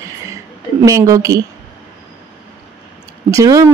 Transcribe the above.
Mango की। ज़रूर।